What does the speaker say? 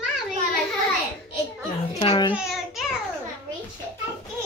Now Taryn. Can't reach it.